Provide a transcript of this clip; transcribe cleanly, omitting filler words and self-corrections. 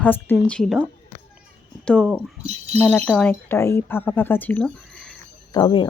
First দিন ছিল, তো মেলাটা অনেকটাই ফাঁকা ফাঁকা ছিল। তবে।